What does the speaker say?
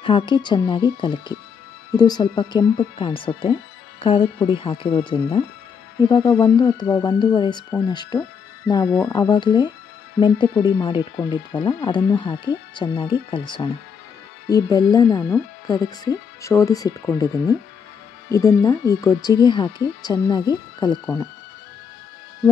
ಹಾಕಿ ಚೆನ್ನಾಗಿ ಕಲಕಿ. ಇದು ಸ್ವಲ್ಪ ಕೆಂಪಗೆ ಕಾಣಿಸುತ್ತೆ ಖಾರದ ಪುಡಿ ಹಾಕಿರೋದ್ರಿಂದ. ಇವಾಗ 1 ಅಥವಾ 1.5 ಸ್ಪೂನಷ್ಟು ನಾವು ಆವಾಗಲೇ ಮೆಂತ್ಯ ಪುಡಿ ಮಾಡಿಟ್ಕೊಂಡಿದ್ವಲ್ಲ, ಅದನ್ನು ಹಾಕಿ ಚೆನ್ನಾಗಿ ಕಲಸೋಣ. ಈ ಬೆಲ್ಲ ನಾನು ಕರಗಿಸಿ ಶೋಧಿಸಿಟ್ಕೊಂಡಿದ್ದೀನಿ. ಇದನ್ನು ಈ ಗೊಜ್ಜಿಗೆ ಹಾಕಿ ಚೆನ್ನಾಗಿ ಕಲ್ಕೋಣ.